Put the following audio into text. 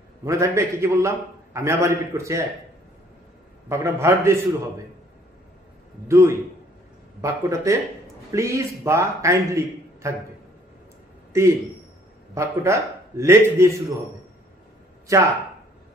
মনে থাকবে কি কি বললাম? আমি আবার রিপিট করছি। এক, বাক্যটা ভার্ব দিয়ে শুরু হবে। দুই, বাক্যটাতে প্লিজ বা কাইন্ডলি থাকবে। তিন, বাক্যটা লেট দিয়ে শুরু হবে। চার।